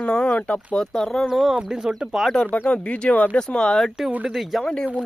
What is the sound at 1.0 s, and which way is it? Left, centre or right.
Speech, centre.